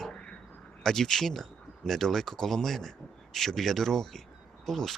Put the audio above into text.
А дівчина недалеко коло мене, що біля дороги, полоски.